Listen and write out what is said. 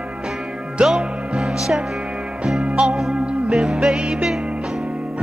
Don't check on me, baby.